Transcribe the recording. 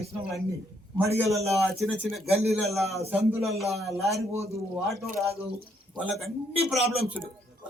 అన్ని మడిగలల్లా, చిన్న చిన్న గల్లీలల్లా, సందులల్లా లారీ పోదు, ఆటో రాదు, వాళ్ళకి అన్ని ప్రాబ్లమ్స్.